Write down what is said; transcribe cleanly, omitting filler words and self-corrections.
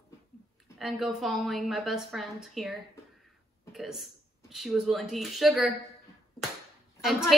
And go following my best friend here because she was willing to eat sugar and